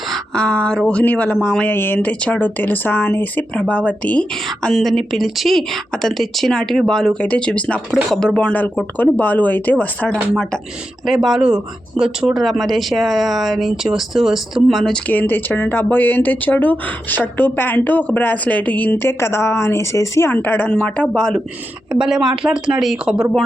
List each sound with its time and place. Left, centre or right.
0.1 s speech: centre
1.6 s speech: left
4.4 s speech: centre; by 10.1 s left
10.1 s speech: centre
11.0 s speech: centre
15.0 s speech: left
20.3 s speech: left
20.7 s speech: centre
21.9 s speech: centre